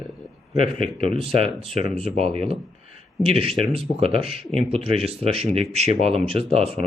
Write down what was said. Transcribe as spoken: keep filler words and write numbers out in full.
Reflektörlü sensörümüzü bağlayalım. Girişlerimiz bu kadar. Input register'a şimdilik bir şey bağlamayacağız. Daha sonra.